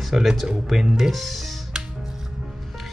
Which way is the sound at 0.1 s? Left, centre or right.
Centre.